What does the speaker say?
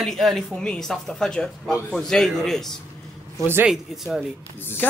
Early for me, it's after Fajr, but for Zaid it is. For Zaid, it's early.